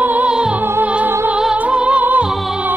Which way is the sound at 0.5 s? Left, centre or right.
Right.